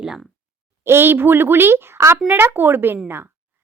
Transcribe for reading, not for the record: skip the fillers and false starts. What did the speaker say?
এই ভুলগুলি আপনারা করবেন না।